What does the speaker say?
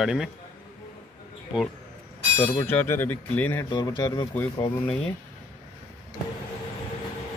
गाड़ी में। और टर्बो चार्जर अभी क्लीन है, टर्बो चार्जर में कोई प्रॉब्लम नहीं है।